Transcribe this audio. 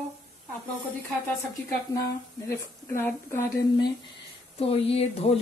आप लोगों को दिखाता सब्जी काटना मेरे गार्डन में। तो ये धो।